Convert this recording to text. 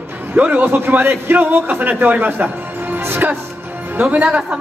夜遅くまで議論を重ねておりました。しかし信長様。